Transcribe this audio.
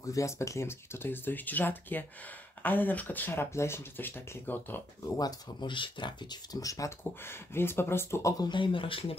Gwiazd betlejemskich to jest dość rzadkie, ale na przykład szara pleśń czy coś takiego to łatwo może się trafić w tym przypadku, więc po prostu oglądajmy rośliny.